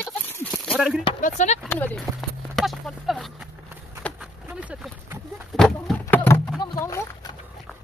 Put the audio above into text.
بس.